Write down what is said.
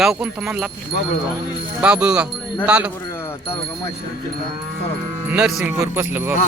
गाव कोणतं म्हणलं आपलं? बाबुळगाव, तालुका तालुका माळशिरस, जिल्हा सोलापूर. नरसिंगपूर पसलं बाबा.